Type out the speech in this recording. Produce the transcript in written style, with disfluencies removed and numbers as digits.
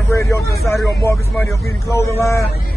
Radio, just out here on Marcus Money of Beating Clothing Line.